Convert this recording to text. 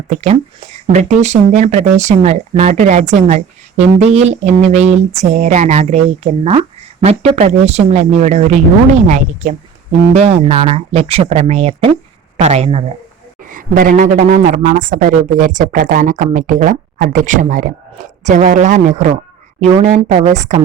പ്രവർത്തിക്കും. British Indian പ്രദേശങ്ങൾ, നാട്ടുരാജ്യങ്ങൾ, ഇന്ത്യയിൽ എന്നിവയിൽ ചേരാൻ ആഗ്രഹിക്കുന്ന മറ്റു പ്രദേശങ്ങൾ എന്നിവയുടെ ഒരു യൂണിയനായിരിക്കും ഇന്ത്യ എന്നാണ് ലക്ഷ്യപ്രമേയത്തിൽ പറയുന്നത്. ഭരണഘടനാ നിർമ്മാണ സഭ രൂപീകരിച്ച പ്രധാന കമ്മിറ്റികളും അധ്യക്ഷന്മാരും. Jawaharlal Nehru, Union Powers.